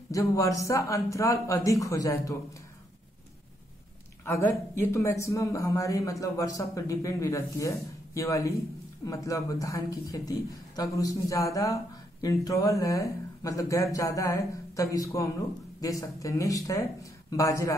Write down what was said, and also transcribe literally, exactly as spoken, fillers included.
जब वर्षा अंतराल अधिक हो जाए तो, अगर ये तो मैक्सिमम हमारे मतलब वर्षा पर डिपेंड भी रहती है ये वाली मतलब धान की खेती, तो अगर उसमें ज़्यादा इंटरवल है मतलब गैप ज़्यादा है तब इसको हम लोग दे सकते हैं। नेक्स्ट है बाजरा।